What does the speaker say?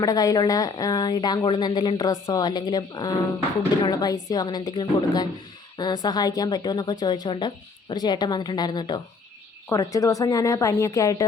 നമ്മുടെ കയ്യിലുള്ള ഇടാൻ കൊള്ളുന്ന എന്തെങ്കിലും ഡ്രസ്സോ അല്ലെങ്കിൽ ഫുഡിനുള്ള പൈസയോ അങ്ങനെ എന്തെങ്കിലും കൊടുക്കാൻ സഹായിക്കാൻ പറ്റുമോ എന്നൊക്കെ ചോദിച്ചുകൊണ്ട് ഒരു ചേട്ടൻ വന്നിട്ടുണ്ടായിരുന്നു കേട്ടോ. കുറച്ച് ദിവസം ഞാൻ പനിയൊക്കെ ആയിട്ട്.